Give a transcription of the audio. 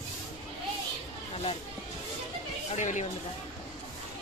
நல்லா இருக்கு. அப்படியே வெளியே வந்துடுவோம்.